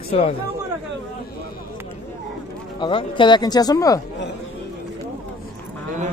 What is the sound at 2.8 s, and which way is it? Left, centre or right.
Speech, left.